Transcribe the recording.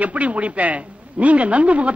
எப்படி முடிப்பேன்? நீங்க நன்கு முக.